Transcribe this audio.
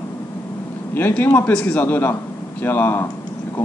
E aí tem uma pesquisadora que ela ficou